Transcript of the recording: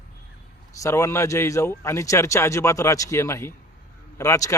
सर्वांना जय जाऊ. आणि चर्चा अजिबात राजकीय नाही. राजकारण.